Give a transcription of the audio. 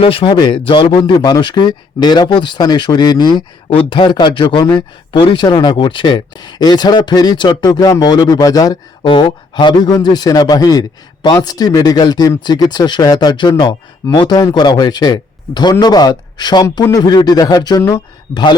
নিরলসভাবে জলবন্দী মানুষকে নিরাপদ স্থানে সরিয়ে নিয়ে উদ্ধার কার্যক্রমে পরিচালনা করছে। এছাড়া ফেনী, চট্টগ্রাম, মৌলভীবাজার ও হাবিগঞ্জে সেনাবাহিনীর 5টি মেডিকেল টিম চিকিৎসা সহায়তার জন্য মোতায়েন করা হয়েছে। ধন্যবাদ সম্পূর্ণ ভিডিওটি দেখার জন্য। ভালো।